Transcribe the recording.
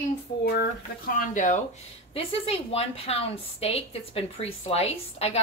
For the condo. This is a 1 pound steak that's been pre-sliced. I got